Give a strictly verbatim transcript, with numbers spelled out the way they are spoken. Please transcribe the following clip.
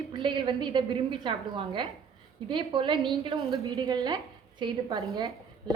பிள்ளைகள் வந்து இதை விரும்பி சாப்பிடுவாங்க. இதே போல் நீங்களும் உங்கள் வீடுகளில் செய்து பாருங்கள்.